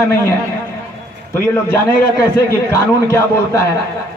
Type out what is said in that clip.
नहीं है, तो ये लोग जानेगा कैसे कि कानून क्या बोलता है।